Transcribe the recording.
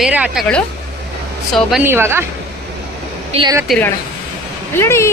ಬೇರೆ ಆಟಗಳು. ಸೊ ಬನ್ನಿ, ಇವಾಗ ಇಲ್ಲೆಲ್ಲ ತಿರ್ಗೋಣ. ಅಲ್ಲಡಿ.